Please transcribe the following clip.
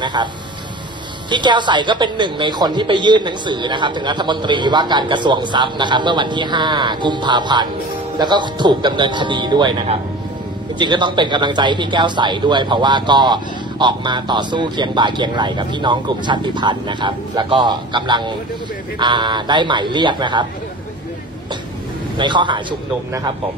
นะครับ พี่แก้วใสก็เป็นหนึ่งในคนที่ไปยื่นหนังสือนะครับ ถึงรัฐมนตรีว่าการกระทรวงทรัพย์นะครับ เมื่อวันที่ 5 กุมภาพันธ์ แล้วก็ถูกดำเนินคดีด้วยนะครับ จริงๆก็ต้องเป็นกำลังใจพี่แก้วใสด้วย เพราะว่าก็ออกมาต่อสู้เคียงบ่าเคียงไหล่กับพี่น้องกลุ่มชาติพันธุ์นะครับ แล้วก็กำลัง ได้หมายเรียกนะครับ ในข้อหาชุมนุมนะครับผม